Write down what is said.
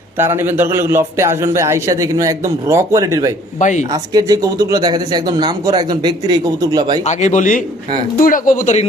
তারা নেবেন, দরকার হলে লফটে আসবেন ভাই, আইসা দেখেন ভাই, একদম র কোয়ালিটির ভাই। ভাই আজকের যে কবুতরগুলো দেখা যাচ্ছে একদম নাম করা একজন ব্যক্তির এই কবুতরগুলো ভাই। আগে বলি, হ্যাঁ। দুইটা কবুতরই।